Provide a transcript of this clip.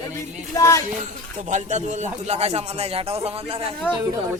तो भलताच बोल, तुला काय समजलाय? झाटावर समजला काय?